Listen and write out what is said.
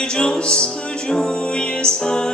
جستجوی.